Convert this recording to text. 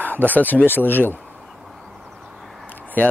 Достаточно весело жил. Я